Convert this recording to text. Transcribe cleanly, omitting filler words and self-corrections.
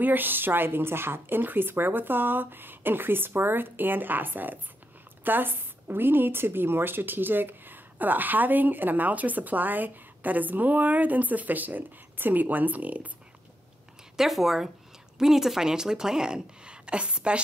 We are striving to have increased wherewithal, increased worth, and assets. Thus, we need to be more strategic about having an amount or supply that is more than sufficient to meet one's needs. Therefore, we need to financially plan, especially.